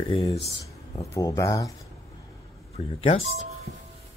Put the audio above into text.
Is a full bath for your guests.